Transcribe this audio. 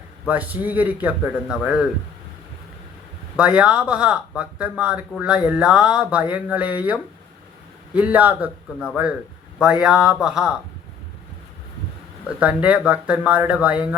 വശീകരിക്കപ്പെടുന്നവൾ. ഭയാവഹ, ഭക്തന്മാർക്കുള്ള എല്ലാ ഭയങ്ങളെയും ഇല്ലാതാക്കുന്നവൾ. ഭയാവഹ, തന്റെ ഭക്തന്മാരുടെ ഭയങ്ങൾ.